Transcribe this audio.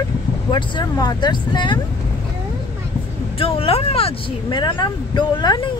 What's your mother's name? Dola Majhi. मेरा नाम डोला नहीं।